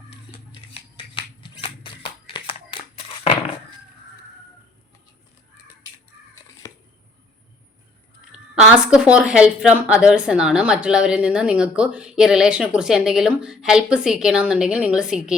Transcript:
Ask for help from others എന്നാണ്. മറ്റുള്ളവരിൽ നിന്ന് നിങ്ങൾക്ക് ഈ റിലേഷനെ കുറിച്ച് എന്തെങ്കിലും ഹെൽപ്പ് സീക്ക് ചെയ്യണമെന്നുണ്ടെങ്കിൽ നിങ്ങൾ സീക്ക്.